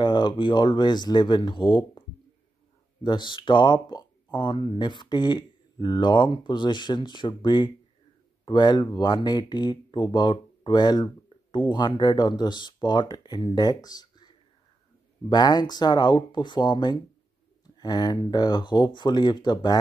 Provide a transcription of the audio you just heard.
We always live in hope. The stop on Nifty long positions should be 12,180 to about 12,200 on the spot index. Banks are outperforming, and hopefully if the